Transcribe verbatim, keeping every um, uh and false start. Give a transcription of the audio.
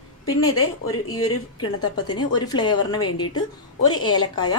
പിന്നെ ഇത് ഒരു ഈ ഒരു കിണ്ണത്തപ്പത്തിന് ഒരു ഫ്ലേവറിന് വേണ്ടിയിട്ട് ഒരു ഏലക്കായ.